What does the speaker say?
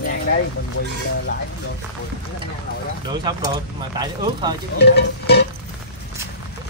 Nhang đây, mình quỳ lại cũng được. Được sao không được, mà tại ướt thôi chứ gì hết.